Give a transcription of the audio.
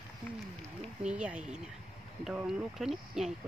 ลูกนี้ใหญ่เนี่ย ดองลูกเท่านี้ใหญ่กว่า